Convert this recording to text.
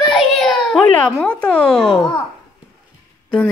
¡Uy, la moto! ¿Dónde?